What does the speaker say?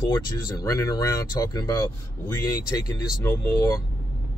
Porches and running around talking about we ain't taking this no more.